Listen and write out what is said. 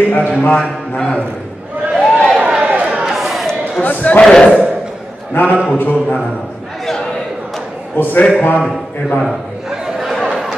Ajimai Nana. Quiet. Nana Kojo Nana. Osei Kwame Ebana.